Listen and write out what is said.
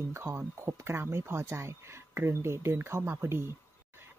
งขอนขบกรามไม่พอใจ เรืองเดชเดินเข้ามาพอดี